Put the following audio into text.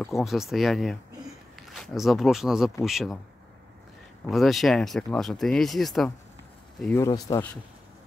Таком состоянии заброшено, запущено. Возвращаемся к нашим теннисистам. Юра старший.